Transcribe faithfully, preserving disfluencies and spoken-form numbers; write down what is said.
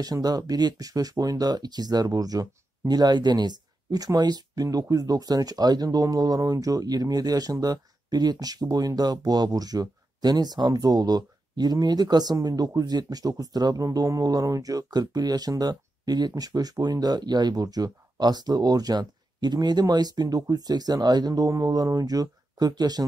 Yaşında, bir yetmiş beş boyunda, İkizler Burcu. Nilay Deniz, üç Mayıs bin dokuz yüz doksan üç Aydın doğumlu olan oyuncu, yirmi yedi yaşında, bir yetmiş iki boyunda, Boğa Burcu. Deniz Hamzaoğlu, yirmi yedi Kasım bin dokuz yüz yetmiş dokuz Trabzon doğumlu olan oyuncu, kırk bir yaşında, bir yetmiş beş boyunda, Yay Burcu. Aslı Orcan, yirmi yedi Mayıs bin dokuz yüz seksen Aydın doğumlu olan oyuncu, kırk yaşında.